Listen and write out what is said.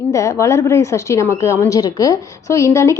இந்த வளர்பிறை சஷ்டி நமக்கு அமைஞ்சிருக்கு. ஸோ இந்த அன்னைக்கு.